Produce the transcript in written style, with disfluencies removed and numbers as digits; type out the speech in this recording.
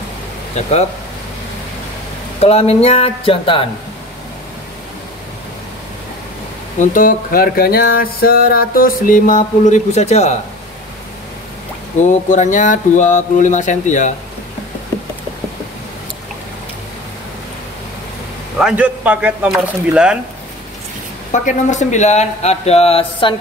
Cakep. Kelaminnya jantan. Untuk harganya 150.000 saja. Ukurannya 25 cm ya. Lanjut paket nomor 9. Paket nomor 9 ada Sun.